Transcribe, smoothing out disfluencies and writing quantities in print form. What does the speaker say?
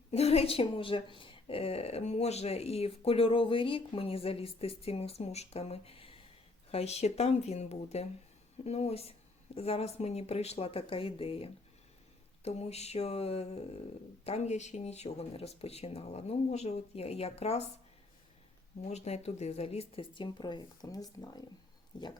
До речі, може і в кольоровий рік мені залізти з цими смужками. Хай ще там він буде. Ну ось, зараз мені прийшла така ідея. Тому що там я ще нічого не розпочинала. Ну, може, от якраз можна і туди залізти з цим проєктом. Не знаю, як.